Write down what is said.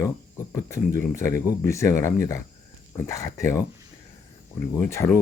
끝붙은 주름살이고 밀생을 합니다. 그건 다 같아요. 그리고 자루.